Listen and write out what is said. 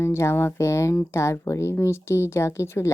জামা প্যান্ট, তারপরে মিষ্টি যা কিছু।